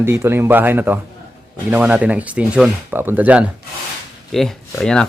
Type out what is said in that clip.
Dito lang yung bahay na to. Ginawa natin ng extension papunta dyan. Okay, so ayan na.